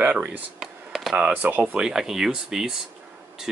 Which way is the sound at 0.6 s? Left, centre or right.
Centre.